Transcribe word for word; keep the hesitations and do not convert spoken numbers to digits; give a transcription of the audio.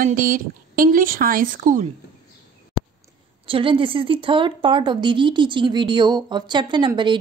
Mandir English High School. Children, this is the third part of the reteaching video of chapter number eight.